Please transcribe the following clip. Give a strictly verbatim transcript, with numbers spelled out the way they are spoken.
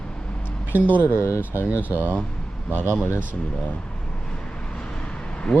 핀도레를 사용해서 마감을 했습니다.